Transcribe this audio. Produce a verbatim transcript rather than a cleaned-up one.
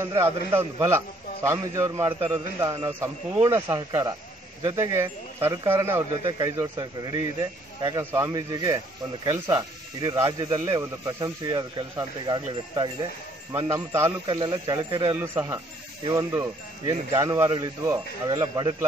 ಅಂದ್ರೆ ಅದರಿಂದ ಒಂದು ಬಲ ಸ್ವಾಮೀಜಿಯವ್ರು ಮಾಡ್ತಾ ಇರೋದ್ರಿಂದ ನಾವು ಸಂಪೂರ್ಣ ಸಹಕಾರ ಜೊತೆಗೆ ಸರ್ಕಾರನೇ ಅವ್ರ ಜೊತೆ ಕೈ ಜೋಡ್ಸೋಕೆ ರೆಡಿ ಇದೆ. ಯಾಕಂದ್ರೆ ಸ್ವಾಮೀಜಿಗೆ ಒಂದು ಕೆಲಸ ಇಡೀ ರಾಜ್ಯದಲ್ಲೇ ಒಂದು ಪ್ರಶಂಸೆಯಾದ ಕೆಲಸ ಅಂತ ಈಗಾಗಲೇ ವ್ಯಕ್ತ ಆಗಿದೆ. ಮ ನಮ್ಮ ತಾಲೂಕಲ್ಲೆಲ್ಲ ಚಳ್ಳಕೆರೆಯಲ್ಲೂ ಸಹ ಈ ಒಂದು ಏನು ಜಾನುವಾರುಗಳಿದ್ವೋ ಅವೆಲ್ಲ ಬದುಕಲ.